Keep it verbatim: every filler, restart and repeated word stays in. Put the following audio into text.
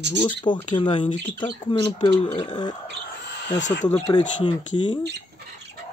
Duas porquinhas da Índia que tá comendo pelo... É, é, essa toda pretinha aqui.